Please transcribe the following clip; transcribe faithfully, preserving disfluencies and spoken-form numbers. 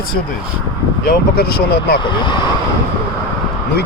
Сюди. Я вам покажу, що вони однакові. Ну.